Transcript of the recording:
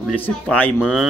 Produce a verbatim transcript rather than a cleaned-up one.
Disse pai, mãe.